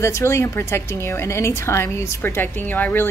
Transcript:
That's really him protecting you, and anytime he's protecting you, I really